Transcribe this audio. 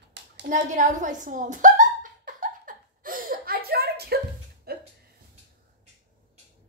And now get out of my swamp. I try to kill.